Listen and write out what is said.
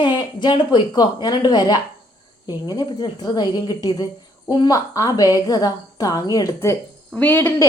ഇജാണ്ട് പൊയ്ക്കോ, ഞാനണ്ട് വരാം. എങ്ങനെ ഇതിന് എത്ര ധൈര്യം കിട്ടിയത്? ഉമ്മ ആ ബാഗ് അതാ താങ്ങിയെടുത്ത് വീടിന്റെ